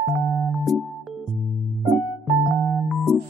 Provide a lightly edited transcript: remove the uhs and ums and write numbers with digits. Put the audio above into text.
(no speech)